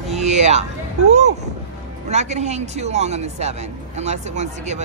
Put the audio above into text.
Yeah. Woo! We're not going to hang too long on the 7 unless it wants to give